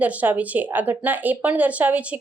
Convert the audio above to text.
દર્શાવે છે. આ ઘટના એ પણ દર્શાવે છે.